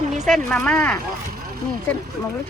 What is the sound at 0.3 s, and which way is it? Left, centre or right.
Speech, centre.